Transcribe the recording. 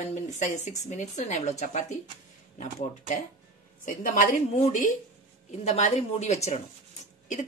6 மினிட்ஸில் நான் இவ்வளோ சப்பாத்தி நான் போட்டுட்டேன். ஸோ இந்த மாதிரி மூடி வச்சிடணும். இது.